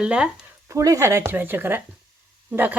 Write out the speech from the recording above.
இல்லை புளி கரைச்சி வச்சுக்கிறேன். இந்த.